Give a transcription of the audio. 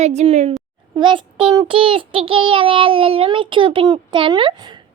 రోజు మేము వెస్ట్ నుంచి ఈస్ట్కి ఎలా వెళ్ళాలో మీకు చూపిస్తాను.